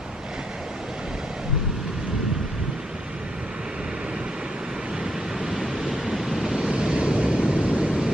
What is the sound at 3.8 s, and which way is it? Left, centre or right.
Vehicle, right.